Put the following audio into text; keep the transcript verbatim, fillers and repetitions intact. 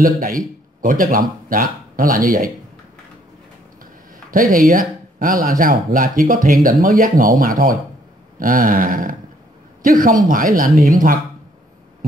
Lực đẩy của chất lỏng đó, nó là như vậy. Thế thì á, là sao? Là chỉ có thiền định mới giác ngộ mà thôi, à, chứ không phải là niệm Phật.